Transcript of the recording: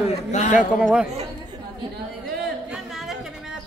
¿Qué, cómo fue? Nada, es que a mí me da